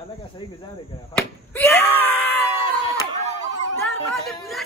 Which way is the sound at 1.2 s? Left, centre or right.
Centre.